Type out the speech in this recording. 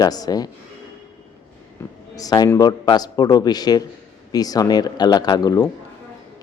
আছে। Signboard passport অফিসের পিছনের এলাকাগুলো।